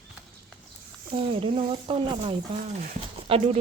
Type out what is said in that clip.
เออดูนะว่าต้นอะไรบ้างอ่ะดู